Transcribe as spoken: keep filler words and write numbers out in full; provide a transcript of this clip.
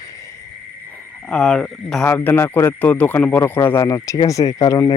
আর ধার দেনা করে তো দোকান বড় করা যায় না, ঠিক আছে? কারণ।